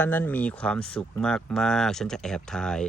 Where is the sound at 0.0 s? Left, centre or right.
Centre.